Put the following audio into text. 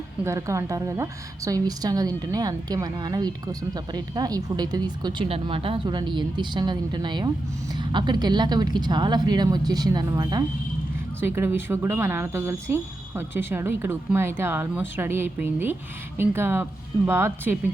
గరక అంటారు కదా, సో ఇవి ఇష్టంగా తింటున్నాయి. అందుకే మా నాన్న వీటి కోసం సపరేట్గా ఈ ఫుడ్ అయితే తీసుకొచ్చిండు అనమాట. చూడండి ఎంత ఇష్టంగా తింటున్నాయో. అక్కడికి వెళ్ళాక వీటికి చాలా ఫ్రీడమ్ వచ్చేసింది అనమాట. సో ఇక్కడ విశ్వ కూడా మా నాన్నతో కలిసి వచ్చేసాడు. ఇక్కడ ఉప్మా అయితే ఆల్మోస్ట్ రెడీ అయిపోయింది. ఇంకా బాత్ చేపించ.